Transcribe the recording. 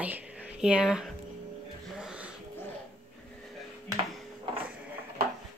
Yeah.